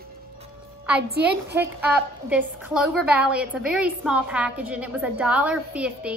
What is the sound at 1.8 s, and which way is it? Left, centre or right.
A woman's voice, centre.